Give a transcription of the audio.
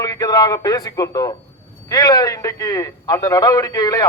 கொள்கைக்கு எதிராக பேசிக்கொண்டோ கீழே இன்றைக்கு அந்த நடவடிக்கைகளை.